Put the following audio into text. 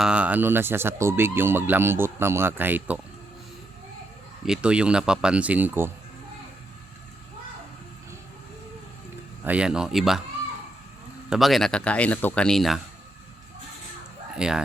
Ano na siya sa tubig, yung maglambot na mga kahito. Ito yung napapansin ko. Ayan oh, iba. Sabagay, nakakain na to kanina. Ayan.